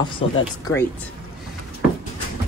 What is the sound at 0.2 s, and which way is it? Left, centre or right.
Speech, centre.